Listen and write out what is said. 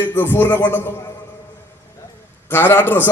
ഗഫൂറിനെ കൊണ്ടുവന്നു. കാരാട്ട്.